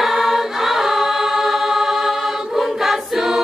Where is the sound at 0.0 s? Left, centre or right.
Centre.